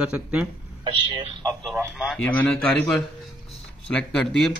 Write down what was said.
कर सकते हैं। ये मैंने कारी पर सेलेक्ट कर दिए।